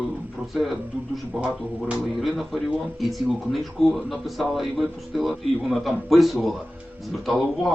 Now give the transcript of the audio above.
Про це дуже багато говорила Ірина Фаріон, і цілу книжку написала і випустила, і вона там описувала, звертала увагу.